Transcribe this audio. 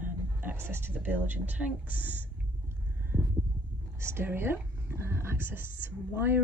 Access to the bilge and tanks. Stereo, access to some wiring.